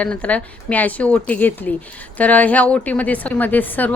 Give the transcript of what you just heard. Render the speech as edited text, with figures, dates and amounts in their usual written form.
नंतर मी अशी ओटी घेतली. तर ह्या ओटीमध्ये सर्व.